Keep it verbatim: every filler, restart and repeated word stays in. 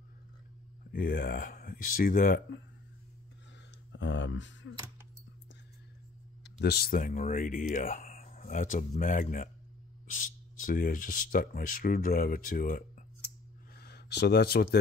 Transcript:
Yeah, you see that? Um, this thing right here, that's a magnet. See, I just stuck my screwdriver to it. So that's what